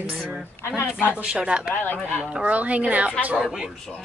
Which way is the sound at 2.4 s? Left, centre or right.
Right.